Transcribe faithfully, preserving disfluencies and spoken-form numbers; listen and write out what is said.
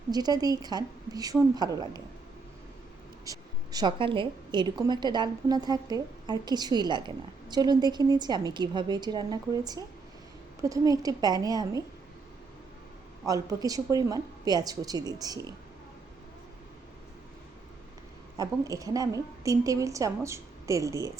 যেটা দিয়েই খান ভীষণ ভালো লাগে। সকালে এরকম একটা ডাল ভুনা থাকলে আর কিছুই লাগে না। চলুন দেখে নিচ্ছি আমি কিভাবে এটি রান্না করেছি। প্রথমে একটি প্যানে আমি অল্প কিছু পরিমাণ পেঁয়াজ কুচি দিচ্ছি এবং এখানে আমি তিন টেবিল চামচ তেল দিয়েছি।